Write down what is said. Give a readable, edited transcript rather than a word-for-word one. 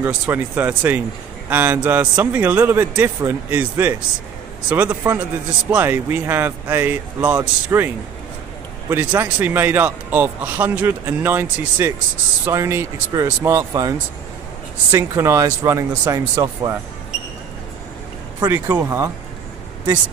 Congress 2013, and something a little bit different is this. So at the front of the display we have a large screen, but it's actually made up of 196 Sony Xperia smartphones synchronized running the same software. Pretty cool, huh? This